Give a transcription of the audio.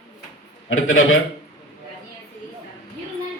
அடுத்த நபர்.